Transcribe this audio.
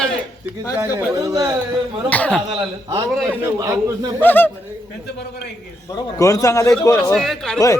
चुकीचं काय नाही, बरोबर आहे. आजपासून कोण सांगाले? होय.